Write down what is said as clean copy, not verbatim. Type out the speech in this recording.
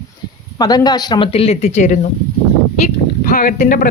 മതംഗാശ്രമത്തിൽ എത്തിച്ചേരുന്നു. ഈ ഭാഗത്തിന്റെ.